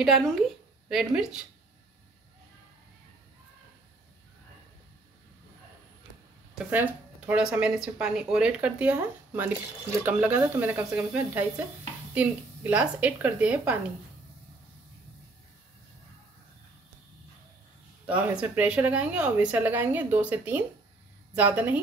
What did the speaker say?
डालूंगी रेड मिर्च। तो फ्रेंड्स थोड़ा सा मैंने इसमें पानी और ऐड कर दिया है, पानी मुझे कम लगा था तो मैंने कम से कम इसमें 2.5 से 3 गिलास ऐड कर दिया है पानी। तो अब इसमें प्रेशर लगाएंगे और विसल लगाएंगे 2 से 3, ज़्यादा नहीं।